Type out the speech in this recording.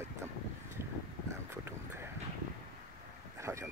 Hagytam. Nem futunk. De nagyon.